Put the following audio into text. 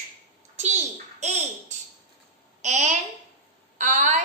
T, 8. N, I.